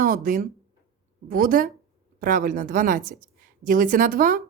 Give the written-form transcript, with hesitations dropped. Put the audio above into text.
1 буде, правильно, 12. Ділиться на 2.